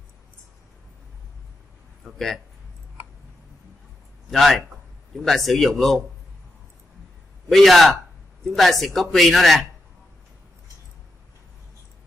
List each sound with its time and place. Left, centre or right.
2.0 s a man's voice: centre
4.3 s a man's voice: centre
7.5 s a man's voice: centre